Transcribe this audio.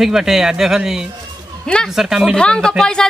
ठीक बाटे, आ देखली ना दूसर काम मिली त ढंग का पैसा।